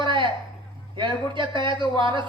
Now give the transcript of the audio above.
आहे. येळगुडच्या तळ्याचं वारं.